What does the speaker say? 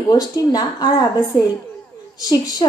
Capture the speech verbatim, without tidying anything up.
गोष्टींना आळा बसेल. शिक्षक.